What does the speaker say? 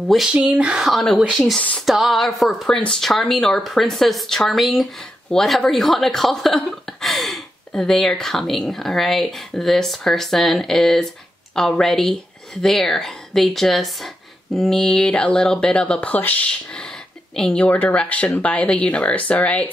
Wishing on a wishing star for Prince Charming or Princess Charming, whatever you want to call them, they are coming, all right? This person is already there. They just need a little bit of a push in your direction by the universe, all right?